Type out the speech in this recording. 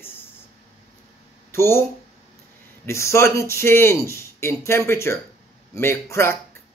Two, the sudden change in temperature may crack.